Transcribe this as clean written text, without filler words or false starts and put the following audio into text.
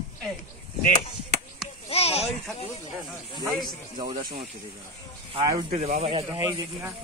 যাও সময় থেকে। আর উঠতে দে বাবা, দেখাই না।